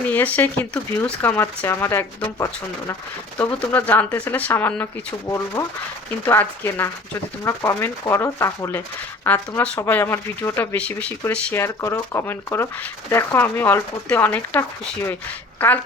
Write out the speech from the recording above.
নিয়ে এসে কিন্তু ভিউজ কামাচ্ছে, আমার একদম পছন্দ না। তবু তোমরা জানতে চাইলে সামান্য কিছু বলবো, কিন্তু আজকে না, যদি তোমরা কমেন্ট করো তাহলে। আর তোমরা সবাই আমার ভিডিওটা বেশি বেশি করে শেয়ার করো, কমেন্ট করো। দেখো আমি অল্পতে অনেকটা খুশি হই। কাল।